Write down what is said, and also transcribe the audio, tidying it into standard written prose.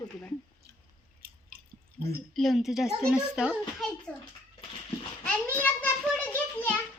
लोणचं जास्त नसतं. खायचं आणि मी एकदा पुढे घेतल्या.